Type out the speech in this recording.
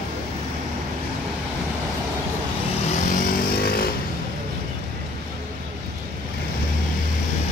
(no speech)